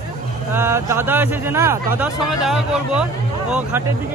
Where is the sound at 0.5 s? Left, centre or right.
Centre.